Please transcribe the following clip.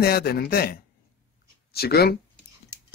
해야 되는데 지금.